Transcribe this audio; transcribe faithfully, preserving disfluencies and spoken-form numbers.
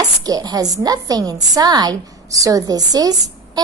Basket has nothing inside, so this is